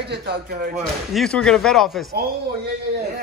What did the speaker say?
I just talked to her. What? He used to work at a vet office. Oh, yeah.